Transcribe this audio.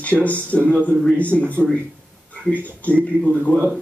Just another reason for gay people to go out.